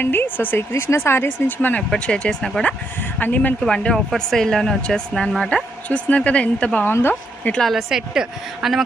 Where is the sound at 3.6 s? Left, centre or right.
Centre.